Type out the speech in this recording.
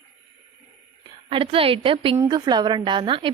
അടുത്തതായിട്ട് pink flower ഉണ്ടാകുന്ന